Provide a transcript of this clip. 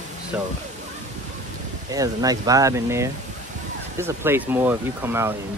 So it has a nice vibe in there. It's a place more if you come out and